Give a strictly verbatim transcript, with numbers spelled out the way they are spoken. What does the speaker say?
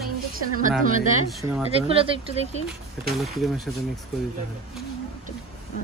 ইনজেকশনের মাধ্যমে দেয়। আচ্ছা, খুলে তো একটু দেখি। এটা হলো ক্রিমের সাথে মিক্স করে দিতে হয়।